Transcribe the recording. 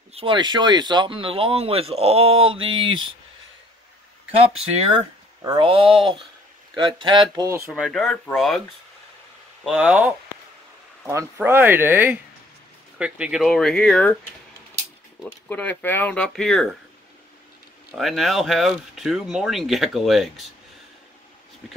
Just want to show you something. Along with all these cups here are all got tadpoles for my dart frogs. Well, on Friday, quickly get over here, look what I found up here. I now have two mourning gecko eggs. It's